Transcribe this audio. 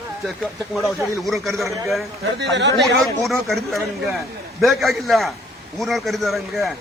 Check ಮಾಡೋ ಅವಶ್ಯಕತೆ ಇಲ್ಲ. ಊರಲ್ಲಿ ಕರೀದಾರ ನಿಮ್ಗೆ? ಊರ್ನವ್ರು ಕರೀತಾರ ನಿಮ್ಗೆ? ಬೇಕಾಗಿಲ್ಲ. ಊರ್ನವ್ರು ಕರೀದಾರ ನಿಮ್ಗೆ?